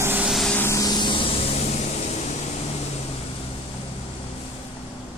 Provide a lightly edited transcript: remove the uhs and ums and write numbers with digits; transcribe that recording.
(no speech)